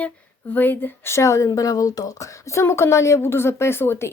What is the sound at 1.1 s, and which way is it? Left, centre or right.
A woman's voice, left.